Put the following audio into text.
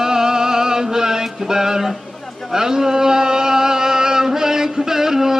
Allahu Ekber. Allahu Ekber.